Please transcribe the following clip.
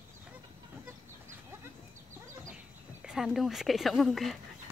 Kesandung wis gak iso munggah.